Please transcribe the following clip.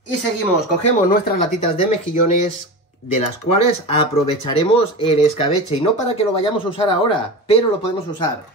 Y seguimos, cogemos nuestras latitas de mejillones, de las cuales aprovecharemos el escabeche, y no para que lo vayamos a usar ahora, pero lo podemos usar.